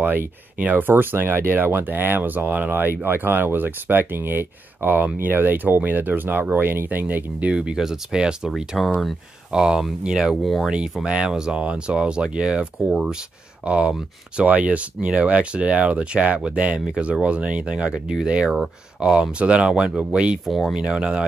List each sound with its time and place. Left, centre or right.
0.0 s speech: right
2.7 s speech: right; by 8.5 s centre
8.7 s speech: centre
9.5 s speech: centre
10.4 s speech: centre
11.1 s speech: centre
12.9 s speech: centre
13.7 s speech: right